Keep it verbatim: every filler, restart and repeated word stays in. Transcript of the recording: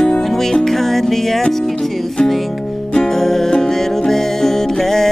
And we'd kindly ask you to think a little bit less.